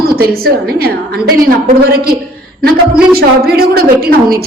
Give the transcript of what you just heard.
తెలుసు అని అంటే నేను అప్పటి వరకు నాకు అప్పుడు నేను షార్ట్ వీడియో కూడా పెట్టినావు నీ.